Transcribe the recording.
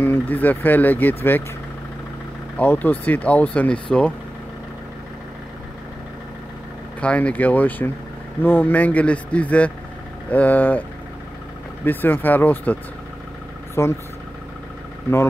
Diese Fälle geht weg. Auto sieht außen nicht so. Keine Geräusche. Nur Mängel ist diese bisschen verrostet. Sonst normal.